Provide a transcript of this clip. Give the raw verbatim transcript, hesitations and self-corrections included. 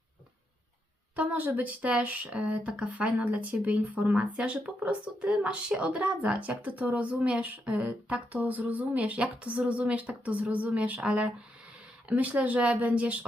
To może być też e, taka fajna dla Ciebie informacja, że po prostu Ty masz się odradzać. Jak Ty to rozumiesz, e, tak to zrozumiesz. Jak to zrozumiesz, tak to zrozumiesz, ale myślę, że będziesz